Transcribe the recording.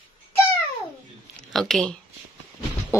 Go! Okay.